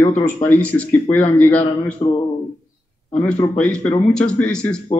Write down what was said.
Otros países que puedan llegar a nuestro país, pero muchas veces.